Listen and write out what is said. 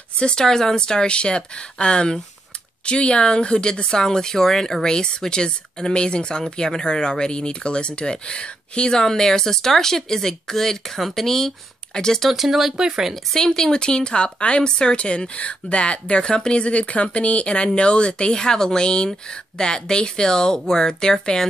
Sistar's on Starship. Jooyoung, who did the song with Hyorin, Erase, which is an amazing song. If you haven't heard it already, you need to go listen to it. He's on there. So Starship is a good company. I just don't tend to like Boyfriend. Same thing with Teen Top. I am certain that their company is a good company, and I know that they have a lane that they feel where their fans